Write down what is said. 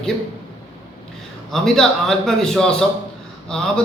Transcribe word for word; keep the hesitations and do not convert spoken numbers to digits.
അമിത ആത്മവിശ്വാസം. ആപ.